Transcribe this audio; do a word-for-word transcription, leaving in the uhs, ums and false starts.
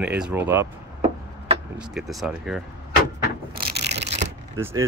It is rolled up. Let me just get this out of here. This is